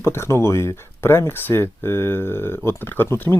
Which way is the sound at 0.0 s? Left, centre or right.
Left.